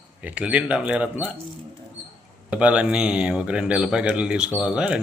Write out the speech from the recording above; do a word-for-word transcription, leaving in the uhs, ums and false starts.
ఎట్లా తింటాం లేరత్న? ఎల్లిపాయలన్నీ ఒక రెండు ఎల్లిపాయ గడ్డలు తీసుకోవాలా?